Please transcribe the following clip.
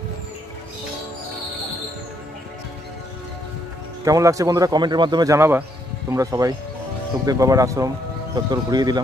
কেমন লাগছে বন্ধুরা কমেন্টের মাধ্যমে জানাবা তোমরা সবাই। সুখদেব বাবার আশ্রম চত্বর ঘুরিয়ে দিলাম।